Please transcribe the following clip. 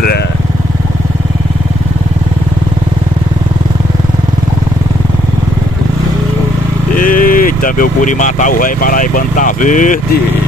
Eita, meu Curimatá, o rei paraibano tá verde.